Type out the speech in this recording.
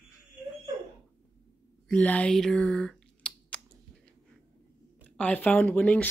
Lighter. I found winning.